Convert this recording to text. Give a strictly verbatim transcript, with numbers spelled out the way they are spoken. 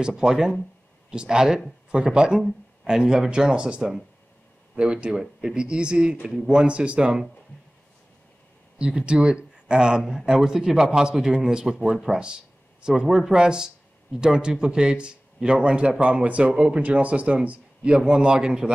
A plugin, just add it, click a button, and you have a journal system. They would do it. It'd be easy. It'd be one system. You could do it, um, and we're thinking about possibly doing this with WordPress. So with WordPress, you don't duplicate, you don't run into that problem with, so open journal systems, you have one login for that.